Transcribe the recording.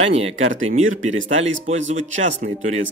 Ранее карты МИР перестали использовать частные турецкие